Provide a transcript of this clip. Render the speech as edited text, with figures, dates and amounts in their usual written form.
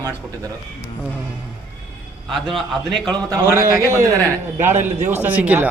ಮಾಡಿಸ್ಕೊಟ್ಟಿದ್ದಾರೆ. ಅದನ್ನೇ ಕಳುಮತನ ಮಾಡೋಕ್ಕಾಗಿ ಬಂದಿದ್ದಾರೆ. ಬೇಡ, ಇಲ್ಲಿ ದೇವಸ್ಥಾನ. ಸಿಕ್ಕಿಲ್ಲ.